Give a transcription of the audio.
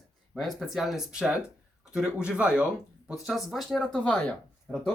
Mają specjalny sprzęt, który używają podczas właśnie ratowania.